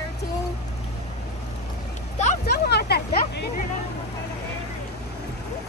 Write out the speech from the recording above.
Stop talking like that.